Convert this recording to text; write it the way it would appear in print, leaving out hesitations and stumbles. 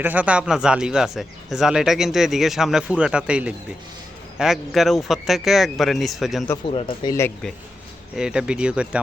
এটার সাথে আপনার জালিও আছে, জালিটা কিন্তু এদিকে সামনে পুরাটাতেই লিখবে, একবারে উপর থেকে একবারে নিচ পর্যন্ত পুরাটাতেই লিখবে। এটা ভিডিও করতে।